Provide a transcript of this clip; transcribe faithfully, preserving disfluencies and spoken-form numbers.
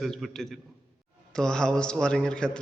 Switch বোর্ডটি দিব। তো house ওয়ারিংয়ের ক্ষেত্রে।